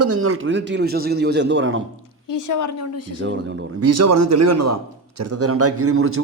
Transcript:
നിങ്ങൾ ട്രിനിറ്റിയിൽ വിശ്വസിക്കുന്ന ചോദിച്ചാൽ എന്ത് പറയണം? ഈശോ പറഞ്ഞുകൊണ്ട്. ഈശോ പറഞ്ഞുകൊണ്ട് പറയും. ഈശോ പറഞ്ഞ തെളിവ് എന്നതാ, ചരിത്രത്തെ രണ്ടായി കീറി മുറിച്ചു.